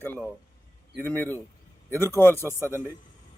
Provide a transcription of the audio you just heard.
ఇది మీరు ఎదుర్కోవాల్సి వస్తుందండి.